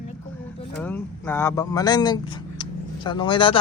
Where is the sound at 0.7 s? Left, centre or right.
Centre.